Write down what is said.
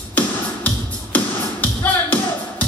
(no speech)